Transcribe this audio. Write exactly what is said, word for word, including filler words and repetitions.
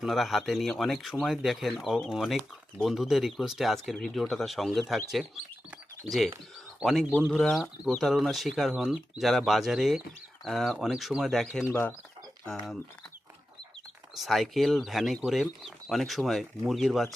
আপনারা হাতে নিয়ে অনেক সময় দেখেন, অনেক বন্ধুদের রিকোয়েস্টে আজকের ভিডিওটা তার সঙ্গে থাকছে যে অনেক বন্ধুরা প্রতারণার শিকার হন, যারা বাজারে অনেক সময় দেখেন বা সাইকেল ভ্যানে করে অনেক সময় মুরগির বাচ্চা।